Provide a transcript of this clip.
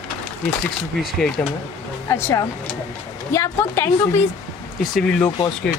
ये 6 रुपीज़ के आइटम है। अच्छा, ये आपको 10 रुपीज़। इससे भी लो कॉस्ट के।